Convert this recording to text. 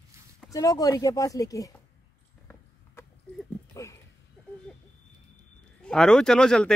चलो गौरी के पास लेके। आरू चलो चलते।